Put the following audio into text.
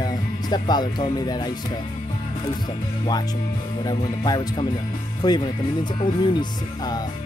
Stepfather told me that I used to watch them or whatever when the Pirates come into Cleveland at the old Muny.